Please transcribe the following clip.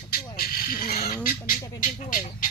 ถ้วย ตอนนี้จะเป็นถ้วยๆ